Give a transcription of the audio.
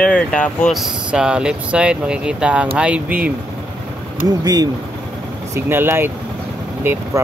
Tapos sa left side makikita ang high beam, low beam, signal light, left.